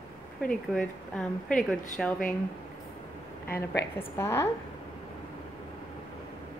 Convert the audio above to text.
Pretty good shelving and a breakfast bar.